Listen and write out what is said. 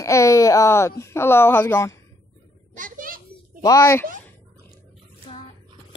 A, hello, how's it going? Bye.